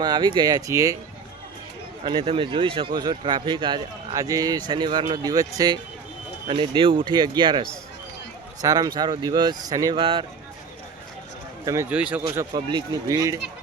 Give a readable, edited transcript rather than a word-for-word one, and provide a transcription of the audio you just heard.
આવી ગયા છીએ અને તમે જોઈ શકો છો ટ્રાફિક. આજે શનિવારનો દિવસ છે અને દેવ ઉઠી અગિયારસ, સારામાં સારો દિવસ શનિવાર. તમે જોઈ શકો છો પબ્લિકની ભીડ.